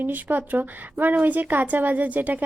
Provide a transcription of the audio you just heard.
জিনিসপত্র, মানে ওই যে কাঁচা বাজার যেটাকে।